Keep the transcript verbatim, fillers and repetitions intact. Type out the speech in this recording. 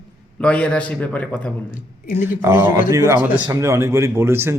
লয়াররা সে ব্যাপারে কথা বলবে। এমনি কি পুলিশ যোগাযোগ আহ, আপনি করেছিল? আমাদের সামনে অনেকবারই বলেছেন।